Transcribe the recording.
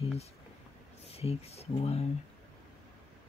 Is 6 1.